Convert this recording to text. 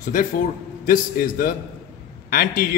So therefore, this is the anterior.